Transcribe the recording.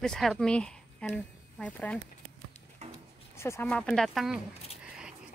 Please help me and my friend. Sesama pendatang.